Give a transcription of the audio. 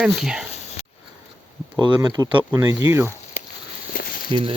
Були ми тут у неділю і не.